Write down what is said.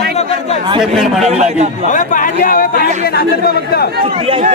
Safe red म्हणावी लागेल.